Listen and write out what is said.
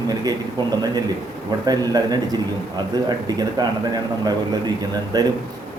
കയറ്റിയിട്ട് കൊണ്ടുവന്നു കഴിഞ്ഞാൽ ഇവിടുത്തെ എല്ലാത്തിനും അടിച്ചിരിക്കും. അത് അടിക്കുന്നത് കാണാൻ തന്നെയാണ് നമ്മളെ പോലെ ഇരിക്കുന്നത്. എന്തായാലും.